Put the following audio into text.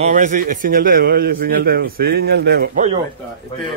Vamos a ver si sin el dedo, oye, sin el dedo, sin el dedo. Voy yo. Ahí está.